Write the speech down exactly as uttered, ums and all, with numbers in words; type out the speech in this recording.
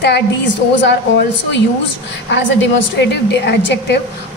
That, these, those are also used as a demonstrative adjective.